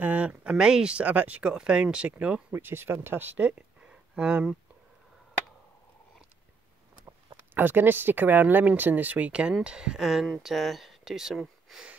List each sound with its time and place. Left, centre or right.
0.0 s speech: right
1.5 s speech: centre
2.5 s speech: right; by 4.5 s centre
7.5 s speech: right; by 11.8 s centre